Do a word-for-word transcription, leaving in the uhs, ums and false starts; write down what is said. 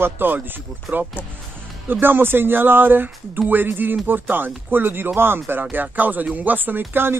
quattordici purtroppo. Dobbiamo segnalare due ritiri importanti, quello di Rovanperä che a causa di un guasto meccanico